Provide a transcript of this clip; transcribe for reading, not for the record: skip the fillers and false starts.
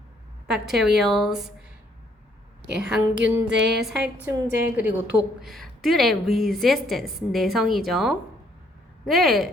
Bacterials, 예, 항균제, 살충제, 그리고 독들의 resistance, 내성이죠. 네.